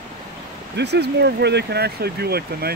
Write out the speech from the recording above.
This is more of where they can actually do like the nice